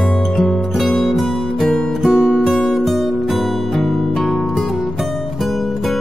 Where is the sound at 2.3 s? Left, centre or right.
Centre.